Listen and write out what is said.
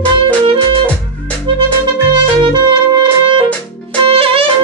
(no speech)